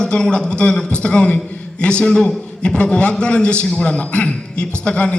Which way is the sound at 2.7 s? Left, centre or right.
Left.